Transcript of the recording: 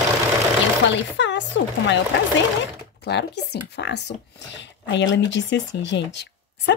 E eu falei, faço, com o maior prazer, né? Claro que sim, faço. Aí ela me disse assim, gente, sabe